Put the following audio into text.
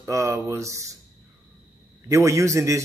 They were using this.